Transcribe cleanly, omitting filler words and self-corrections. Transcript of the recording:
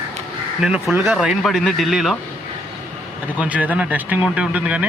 నిన్న ఫుల్గా రైన్ పడింది ఢిల్లీలో. అది కొంచెం ఏదైనా డస్టింగ్ ఉంటే ఉంటుంది కానీ.